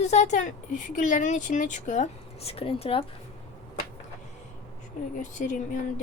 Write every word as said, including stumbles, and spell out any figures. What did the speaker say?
Zaten figürlerin içinde çıkıyor. Springtrap. Şöyle göstereyim yani.